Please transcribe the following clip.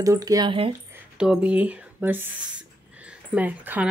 उठ गया है तो अभी बस मैं खाना।